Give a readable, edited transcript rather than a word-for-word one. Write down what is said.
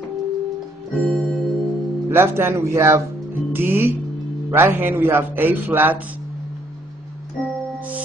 Left hand we have D, right hand we have A flat,